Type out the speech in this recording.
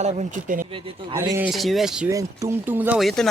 पण चित्त्याने. अरे शिव्या शिव्या टुंग टुंग जाऊ येतं ना.